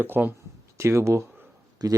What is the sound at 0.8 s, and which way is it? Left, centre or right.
Speech, right.